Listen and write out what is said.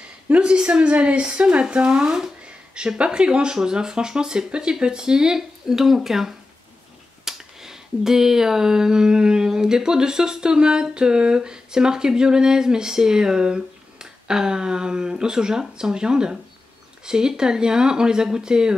Nous y sommes allés ce matin. J'ai pas pris grand chose, hein. Franchement c'est petit petit. Donc des pots de sauce tomate, c'est marqué biolonnaise mais c'est au soja, sans viande. C'est italien, on les a goûtés.